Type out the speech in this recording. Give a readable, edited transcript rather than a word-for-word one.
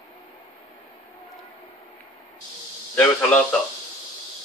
야, 이거 잘 나왔다.